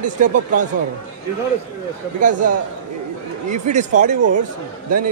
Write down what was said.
Step up transformer. It's not a step Because if it is 40 volts, then.